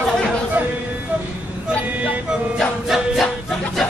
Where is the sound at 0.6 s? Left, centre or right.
Centre.